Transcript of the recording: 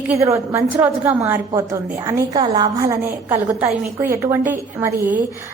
ఇది మంచి రోజుగా మారిపోతుంది. అనేక లాభాలనే కలుగుతాయి మీకు. ఎటువంటి మరి